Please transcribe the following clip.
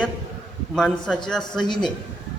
माणसाच्या सहीने.